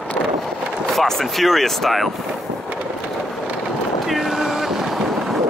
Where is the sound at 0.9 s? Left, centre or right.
Centre.